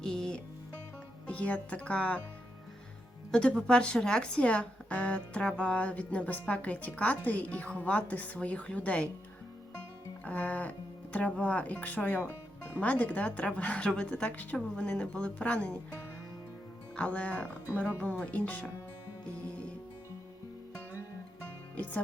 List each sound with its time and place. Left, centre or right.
0.0 s music: centre
1.3 s speech: centre
3.3 s speech: centre
10.2 s speech: left
17.0 s speech: centre